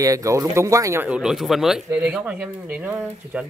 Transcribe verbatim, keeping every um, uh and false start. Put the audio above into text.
Kiểu lúng túng quá anh em ạ, đổi thủ phần mới. Để để góc này xem để nó chuẩn.